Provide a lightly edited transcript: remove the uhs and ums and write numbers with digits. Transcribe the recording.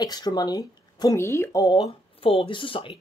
Extra money for me or for the society.